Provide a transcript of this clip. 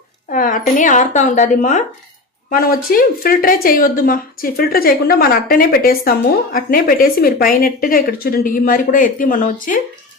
అట్టనే ఆరుతా ఉండాది మా. మనం వచ్చి ఫిల్టరే చేయవద్దు మా. ఫిల్టర్ చేయకుండా మనం అట్టనే పెట్టేస్తాము. అట్టనే పెట్టేసి మీరు పైనట్టుగా ఇక్కడ చూడండి, ఈ మరి కూడా ఎత్తి మనం వచ్చి.